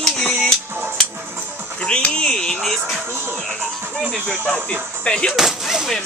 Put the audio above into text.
Green is cool. Green is your type. But here I.